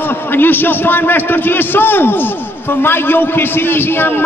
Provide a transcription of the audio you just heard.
And you shall find rest unto your souls. For my yoke is easy and